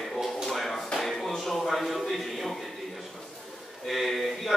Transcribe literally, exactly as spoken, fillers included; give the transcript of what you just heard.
を行います。えー、この勝敗によって順位を決定いたします。えー、東